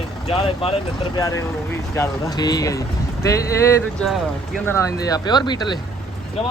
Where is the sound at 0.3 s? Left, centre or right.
Centre.